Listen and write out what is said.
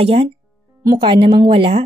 Mukha namang wala.